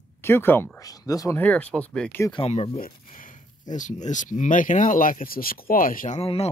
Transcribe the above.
Cucumbers. This one here is supposed to be a cucumber, but it's making out like it's a squash. I don't know.